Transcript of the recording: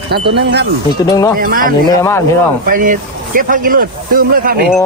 นั่นตัวหนึงครับ นี่ตัวหนึงเนาะอันนี้แม่ม่านพี่น้อง ไปนี่เก็บผักกินเลยตืมเลยครับนี่ โอ้